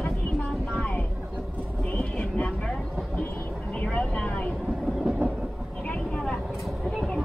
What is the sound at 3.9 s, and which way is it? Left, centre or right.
Vehicle, centre.